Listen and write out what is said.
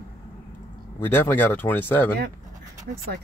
We definitely got a 27. Yep. Looks like